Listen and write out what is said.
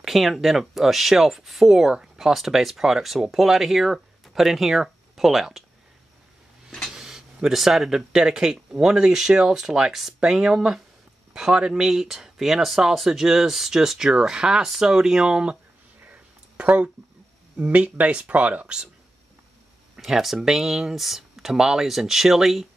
Then a shelf for pasta-based products. So we'll pull out of here, put in here, pull out. We decided to dedicate one of these shelves to like Spam, potted meat, Vienna sausages, just your high sodium, pro meat-based products. Have some beans, tamales, and chili.